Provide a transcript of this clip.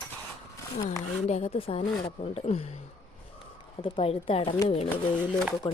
ഇതിന്റെ അകത്ത് സാധനം കിടപ്പുണ്ട്. അത് പഴുത്ത് അടന്ന് വീണു വെയിലും ഒക്കെ കൊണ്ട്.